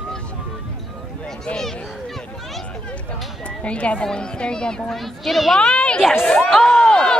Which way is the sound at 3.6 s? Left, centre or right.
Left.